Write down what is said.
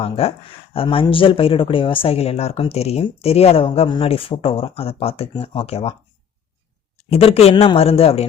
மஞ்சள் பயிரிடக்கூடிய விவசாயிகள் எல்லாருக்கும் தெரியும். தெரியாதவங்க முன்னாடி ஃபோட்டோ வரும், அதை பார்த்துக்குங்க. ஓகேவா? இதற்கு என்ன மருந்து அப்படின்னா